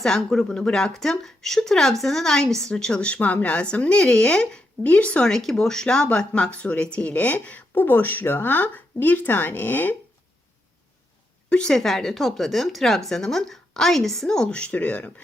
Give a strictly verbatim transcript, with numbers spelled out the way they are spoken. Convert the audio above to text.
Grubunu bıraktım. Şu trabzanın aynısını çalışmam lazım. Nereye? Bir sonraki boşluğa batmak suretiyle bu boşluğa bir tane üç seferde topladığım trabzanımın aynısını oluşturuyorum.